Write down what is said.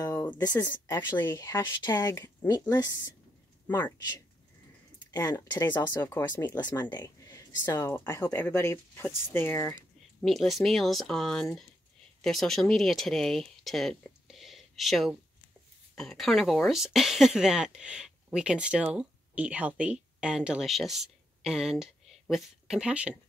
This is actually hashtag Meatless March. And today's also, of course, Meatless Monday. So I hope everybody puts their meatless meals on their social media today to show carnivores that we can still eat healthy and delicious and with compassion.